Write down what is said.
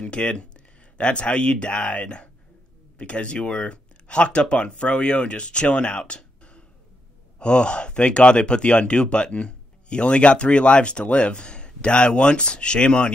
Kid. That's how you died. Because you were hocked up on Froyo and just chilling out. Oh, thank God they put the undo button. You only got 3 lives to live. Die once, shame on